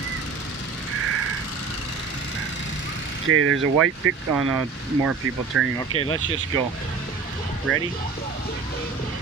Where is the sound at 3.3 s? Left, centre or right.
Right.